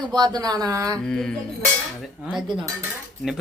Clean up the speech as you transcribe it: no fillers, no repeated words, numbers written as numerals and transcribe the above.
పోతున్నానా? అదే. తగ్గింది. నొప్పి.